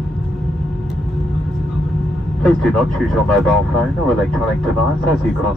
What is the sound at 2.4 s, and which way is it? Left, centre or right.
Speech, centre.